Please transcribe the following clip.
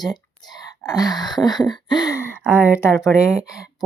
আর তারপরে।